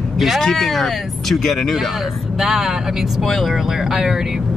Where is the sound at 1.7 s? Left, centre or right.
Centre.